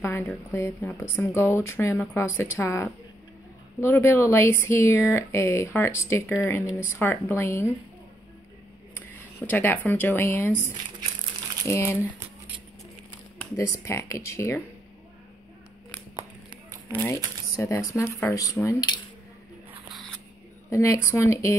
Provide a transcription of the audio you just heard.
Binder clip, and I put some gold trim across the top, a little bit of lace here, a heart sticker, and then this heart bling, which I got from Joann's in this package here. All right, so that's my first one. The next one